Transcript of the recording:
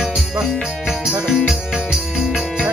बस।